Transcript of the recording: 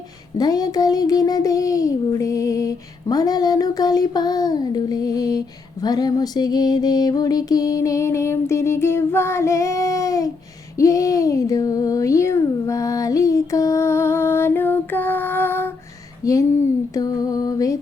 దయ కలిగిన దేవుడే మనలను కలిపాడులే. వరమొసగే దేవుడికి నేనేం తిరిగివ్వాలే? ఏదో ఇవ్వాలి కానుక, ఎంతో.